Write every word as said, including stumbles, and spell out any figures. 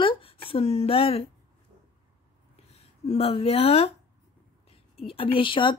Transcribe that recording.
सुंदर। भव्यः, अब ये श।